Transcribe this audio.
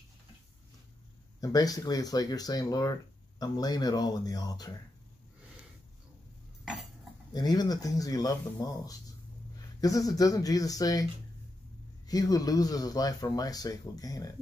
And basically, it's like you're saying, Lord, I'm laying it all on the altar. And even the things you love the most. Because doesn't Jesus say, he who loses his life for my sake will gain it?